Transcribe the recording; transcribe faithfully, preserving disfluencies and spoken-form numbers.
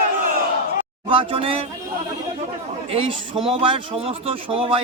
নির্বাচনে এই সমবায়ের সমস্ত সমবায়।